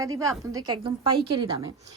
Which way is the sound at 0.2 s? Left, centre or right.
Centre.